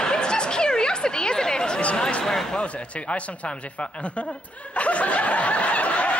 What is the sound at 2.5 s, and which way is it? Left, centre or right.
Speech, left.